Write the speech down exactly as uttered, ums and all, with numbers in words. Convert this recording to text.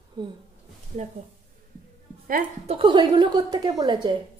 হুম, লেখো। হ্যাঁ, তোকে ওইগুলো করতে কে বলেছে?